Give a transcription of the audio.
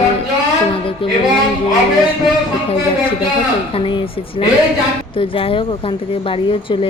তোমাদেরকে বললাম যে কোথায় যাচ্ছি দেখো, তো এখানেই এসেছিলাম। তো যাই হোক, ওখান থেকে বাড়িও চলে।